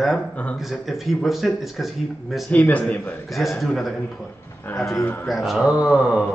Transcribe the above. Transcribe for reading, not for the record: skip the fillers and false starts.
Grab, because if he whiffs it, it's because he missed. He missed the input. Because he has to do another input after he grabs you. Oh.